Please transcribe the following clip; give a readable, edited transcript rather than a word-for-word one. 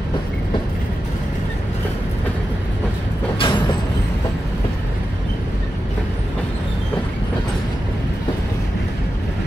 (no speech)